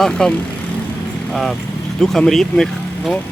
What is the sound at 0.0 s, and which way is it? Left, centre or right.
Speech, centre.